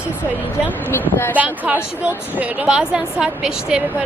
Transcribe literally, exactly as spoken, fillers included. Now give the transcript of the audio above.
Şey söyleyeceğim. Ben karşıda oturuyorum. Bazen saat beşte eve.